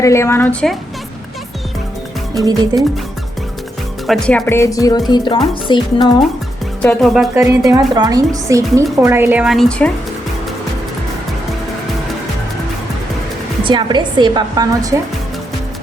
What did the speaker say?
લેવાનો છે એવી રીતે. પછી આપણે 0થી 3 સીટનો ચોથો ભાગ કરીને તેમાં 3 ઇંચ સીટની પહોળાઈ લેવાની છે, જે આપણે શેપ આપવાનો છે.